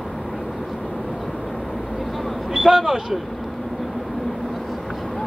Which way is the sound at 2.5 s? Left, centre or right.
Centre.